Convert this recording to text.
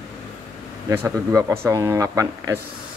Ya, 1208S.